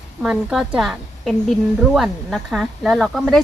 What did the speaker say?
มันก็จะเป็นดินร่วนนะคะ แล้วเราก็ไม่ได้